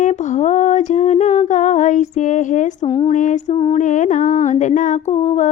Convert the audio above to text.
ભજન ગાય છે, સુણે સુણે નંદના કુંવર.